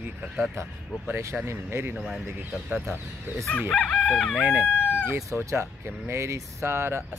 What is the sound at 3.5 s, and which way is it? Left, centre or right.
Chicken, left.